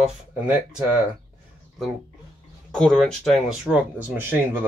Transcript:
Off, and that little 1/4 inch stainless rod is machined with